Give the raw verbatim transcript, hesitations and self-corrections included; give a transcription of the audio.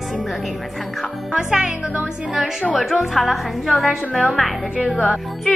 心得给你们参考。然后下一个东西呢，是我种草了很久但是没有买的这个巨。